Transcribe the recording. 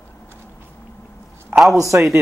I would say this.